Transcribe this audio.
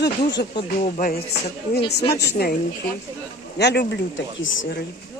Дуже подобається. Він смачненький. Я люблю такі сири.